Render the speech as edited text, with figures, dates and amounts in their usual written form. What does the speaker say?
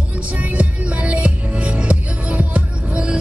Moonshine and Molly, feel the warmth.